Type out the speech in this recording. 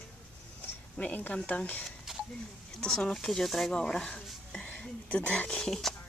Me encantan. Estos son los que yo traigo ahora. Estos de aquí.